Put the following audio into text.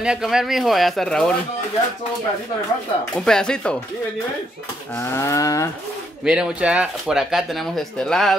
Vení a comer, mijo, ya está Raúl. Ya solo un pedacito le falta. ¿Un pedacito? Sí, vení, ven. Ah, miren, mucha, por acá tenemos este lado.